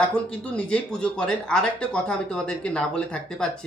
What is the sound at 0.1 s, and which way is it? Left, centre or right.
Speech, left.